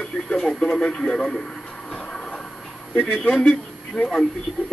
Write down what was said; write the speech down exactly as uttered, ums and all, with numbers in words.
System of government we are running. It is only true and physical.